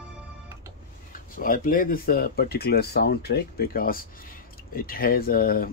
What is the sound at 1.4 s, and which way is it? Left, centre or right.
Speech, left.